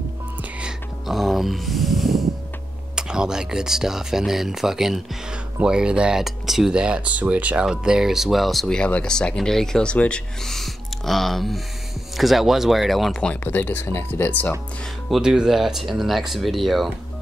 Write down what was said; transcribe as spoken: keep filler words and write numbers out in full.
Um, all that good stuff, and then fucking wire that to that switch out there as well, so we have like a secondary kill switch. Um, because that was wired at one point, but they disconnected it, so we'll do that in the next video.